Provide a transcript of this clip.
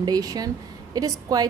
Foundation. It is quite